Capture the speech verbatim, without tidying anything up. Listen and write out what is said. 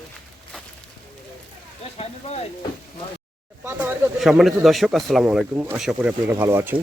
সম্মানিত দর্শক, আসসালামু আলাইকুম। আশা করি আপনারা ভালো আছেন।